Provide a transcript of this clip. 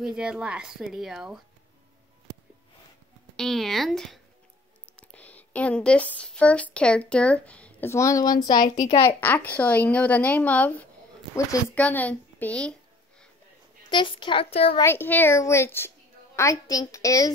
We did last video. And this first character is one of the ones that I think I actually know the name of, which is gonna be this character right here, which I think is.